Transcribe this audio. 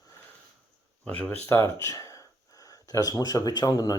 Może wystarczy. Teraz muszę wyciągnąć.